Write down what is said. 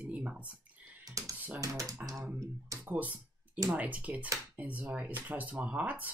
In emails. So, of course, email etiquette is close to my heart.